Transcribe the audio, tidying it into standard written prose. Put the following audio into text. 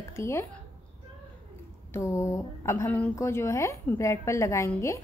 लगती है। तो अब हम इनको जो है ब्रेड पर लगाएंगे।